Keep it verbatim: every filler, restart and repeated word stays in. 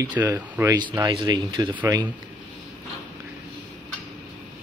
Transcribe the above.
The rays nicely into the frame.